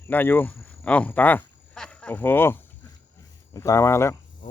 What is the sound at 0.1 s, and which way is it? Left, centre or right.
Speech, centre.